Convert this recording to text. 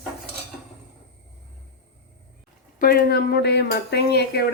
ഇപ്പോഴും നമ്മുടെ മത്തങ്ങയൊക്കെ ഇവിടെ.